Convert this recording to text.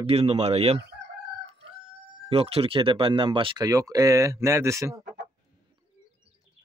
Bir numarayım. Yok Türkiye'de benden başka yok. Neredesin?